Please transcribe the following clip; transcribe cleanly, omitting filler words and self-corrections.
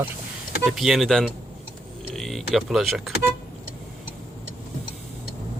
Hep yeniden yapılacak.